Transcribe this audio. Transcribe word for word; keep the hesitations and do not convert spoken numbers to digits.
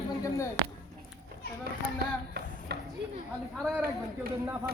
কেমনে? এভাবে সামনে খালি খাড়ায় রাখবেন, কেউ না।